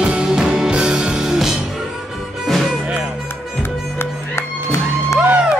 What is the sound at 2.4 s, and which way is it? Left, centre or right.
Music, centre.